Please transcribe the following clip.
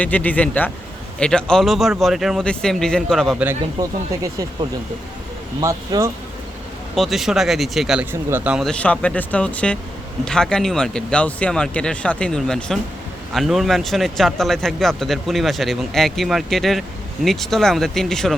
যে ডিজাইনটা, এটা অল ওভার বডিটার মধ্যে সেম ডিজাইন করা পাবেন একদম প্রথম থেকে শেষ পর্যন্ত। মাত্র 2500 টাকায় দিচ্ছে এই কালেকশনগুলো। তো আমাদের শপ অ্যাড্রেসটা হচ্ছে ঢাকা নিউ মার্কেট, গাউসিয়া মার্কেটের সাথেই নূর ম্যানশন। আর নূর ম্যানশনের চারতলায় থাকবে আপনাদের পূর্ণিমা শাড়ি এবং একই মার্কেটের নিচতলায় আমাদের তিনটি শোরুম।